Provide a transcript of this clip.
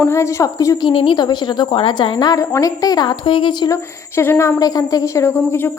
মনে হয় যে সব কিছু কিনে নিই, তবে সেটা তো করা যায় না। আর অনেকটাই রাত হয়ে গেছিলো, সেজন্য আমরা এখান থেকে সেরকম কিছু।